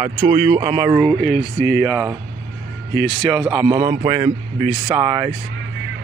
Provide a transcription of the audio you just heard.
I told you Amaru is the he sells a Mama Point besides.